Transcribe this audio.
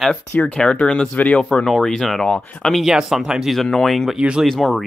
F tier character in this video for no reason at all. I mean, yeah, sometimes he's annoying, but usually he's more